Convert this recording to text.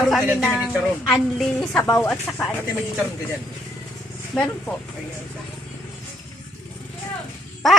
Kami ng anli sabaw at saka anli. Ate, may chicharon ka dyan. Meron po. Ay, Pa!